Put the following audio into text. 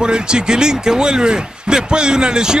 Por el chiquilín que vuelve después de una lesión.